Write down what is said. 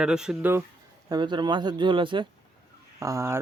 ঢেঁড়স সিদ্ধ, তার ভেতরে মাছের ঝোল আছে। আর।